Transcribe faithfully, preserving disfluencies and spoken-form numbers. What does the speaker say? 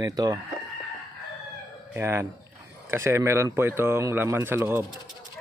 Ito. Ayan. Kasi meron po itong laman sa loob.